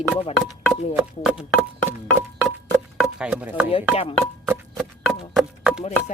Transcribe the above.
กินบ่บัดนี้เนื้อปูพุ่น ไข่บ่ได้ ข้าวเหนียว ใส่ จ้ำบ่ได้ใส